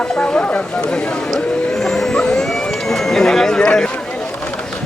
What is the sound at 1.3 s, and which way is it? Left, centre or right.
Vehicle, centre.